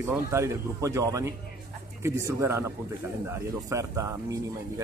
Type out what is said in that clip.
Volontari del gruppo Giovani che distribuiranno appunto i calendari ad offerta minima.